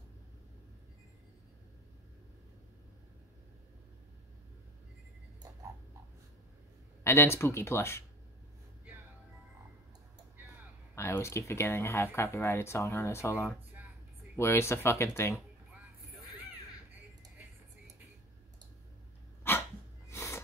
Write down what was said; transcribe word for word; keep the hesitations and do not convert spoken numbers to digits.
And then Spooky Plush. I always keep forgetting I have copyrighted song on this. Hold on. Where is the fucking thing?